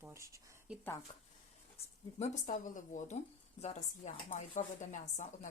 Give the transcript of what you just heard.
Борщ. І так, ми поставили воду. Зараз я маю два види м'яса. Одне